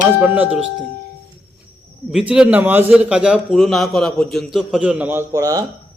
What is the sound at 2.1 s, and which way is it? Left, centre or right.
A man's voice, centre.